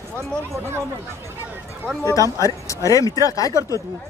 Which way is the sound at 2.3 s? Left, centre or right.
Left.